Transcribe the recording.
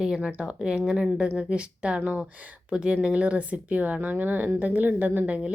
ചെയ്യണം കേട്ടോ. എങ്ങനെയുണ്ട്, നിങ്ങൾക്ക് ഇഷ്ടമാണോ, പുതിയ എന്തെങ്കിലും റെസിപ്പി വേണോ, അങ്ങനെ എന്തെങ്കിലും ഉണ്ടെന്നുണ്ടെങ്കിൽ.